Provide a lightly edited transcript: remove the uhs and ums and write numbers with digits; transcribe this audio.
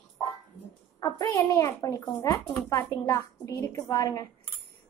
அப்புறம் எண்ணெய் ஆட் பண்ணிக்கோங்க. நீங்கள் பார்த்தீங்களா இப்படி இருக்குது பாருங்கள்.